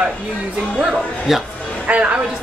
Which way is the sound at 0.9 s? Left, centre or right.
Centre.